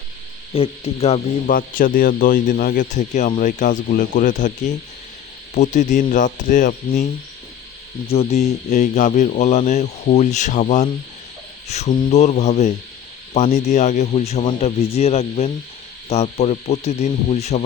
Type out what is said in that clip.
একটি গাভী বাচ্চা দেওয়ার 10 দিন আগে থেকে আমরা এই কাজগুলো করে থাকি। প্রতিদিন রাত্রে আপনি যদি এই গাভীর ওলানে হুইল সাবান সুন্দরভাবে পানি দিয়ে আগে হুইল সাবানটা ভিজিয়ে রাখবেন, তারপরে প্রতিদিন হুইল সাবান।